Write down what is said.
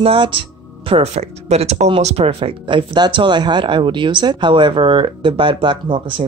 Not perfect, but it's almost perfect. If that's all I had, I would use it. However, the Bad Black Moccasin